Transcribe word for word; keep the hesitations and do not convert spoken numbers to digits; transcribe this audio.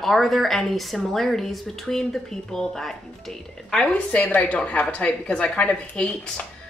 Are there any similarities between the people that you've dated? I always say that I don't have a type because I kind of hate